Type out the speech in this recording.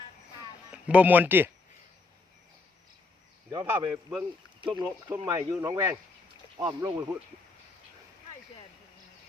บ่ม่วนติ เดี๋ยวพาไปเบิ้งชมนกชมไม้อยู่หนองแวง อ้อมลงไปพุทธ